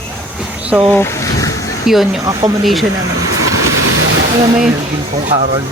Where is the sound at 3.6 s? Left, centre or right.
Right.